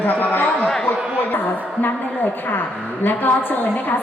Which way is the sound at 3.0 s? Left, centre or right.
Left.